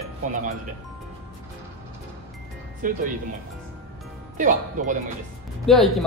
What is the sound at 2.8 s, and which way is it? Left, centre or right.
Speech, right.